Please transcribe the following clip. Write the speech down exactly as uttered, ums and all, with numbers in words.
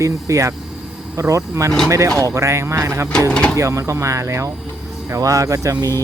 ดินเปียก รถมันไม่ได้ออกแรงมากนะครับ ดึงนิดเดียวมันก็มาแล้ว แต่ว่าก็จะมี